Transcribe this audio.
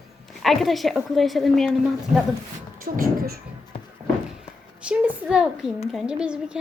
Arkadaşlar, okulda yaşadığım bir anımı hatırladım. Çok şükür. Şimdi size okuyayım ilk önce. Biz bir kere